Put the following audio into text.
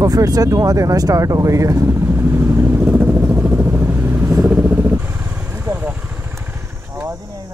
तो फिर से धुआं देना स्टार्ट हो गई है। नहीं चल रहा, आवाज़ ही नहीं आई।